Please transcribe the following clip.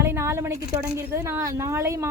4 மணிக்கு தொடங்கி இருக்குது. நாளை.